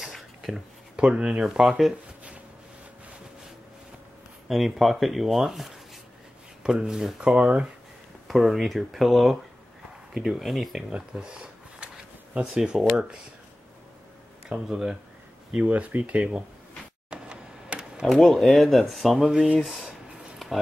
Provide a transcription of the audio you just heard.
You can put it in your pocket, any pocket you want. Put it in your car, put it underneath your pillow. You can do anything with this. Let's see if it works. Comes with a USB cable. I will add that some of these